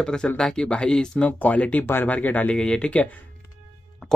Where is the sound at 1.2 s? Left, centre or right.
Left.